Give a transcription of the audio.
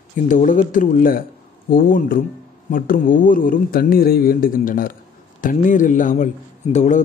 இந்த உலகத்தில் உள்ள ஒவ்வொன்றும் மற்றும் ஒவ்வொருவரும் தண்ணீரை வேண்டுகின்றனர். தண்ணீர் இல்லாமல் இந்த உலக.